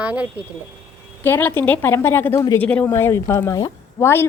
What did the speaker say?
മാങ്ങ കിട്ടിയിട്ടുണ്ട്. കേരളത്തിന്റെ പരമ്പരാഗതവും രുചികരവുമായ വിഭവമായ വായിൽ.